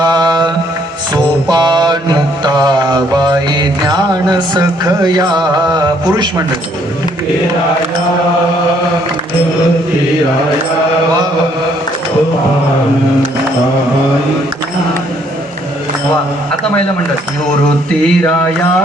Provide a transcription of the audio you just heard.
सोपान मुक्ताबाई ज्ञान सखया. पुरुष मंडळ. वा वा. वा. आता महिला मंडळ. निवृत्ती राया.